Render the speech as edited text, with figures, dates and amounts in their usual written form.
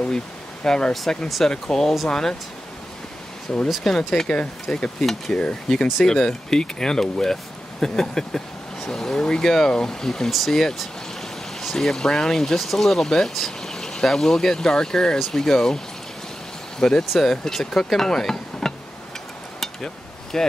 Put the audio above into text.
We have our second set of coals on it. So we're just going to take a peek here. You can see the peek and a whiff. Yeah. So there we go. You can see it. See it browning just a little bit. That will get darker as we go. But it's a cooking away. Yep.